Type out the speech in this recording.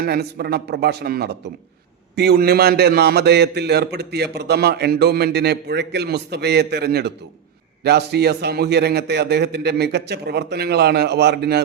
അനുസ്മരണ പ്രഭാഷണം നടത്തും. പി ഉണ്ണിമാന്റെ നാമധേയത്തിൽ ഏർപ്പെടുത്തിയ പ്രഥമ എൻഡോമെന്റിനെ പുഴയ്ക്കൽ മുസ്തഫയെ തെരഞ്ഞെടുത്തു. രാഷ്ട്രീയ സാമൂഹ്യ രംഗത്തെ അദ്ദേഹത്തിന്റെ മികച്ച പ്രവർത്തനങ്ങളാണ് അവാർഡിന്